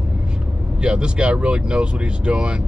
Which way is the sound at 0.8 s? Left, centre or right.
Right.